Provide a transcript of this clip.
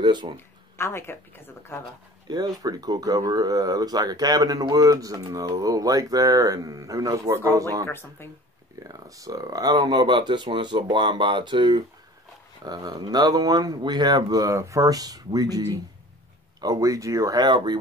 This one. I like it because of the cover. Yeah, it's a pretty cool cover. Looks like a cabin in the woods and a little lake there, and who knows what goes on. Or something. Yeah, so I don't know about this one. This is a blind buy too. Another one, we have the first Ouija, Ouija, or however you